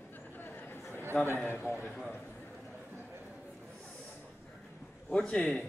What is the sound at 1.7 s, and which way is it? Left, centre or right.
Speech, left.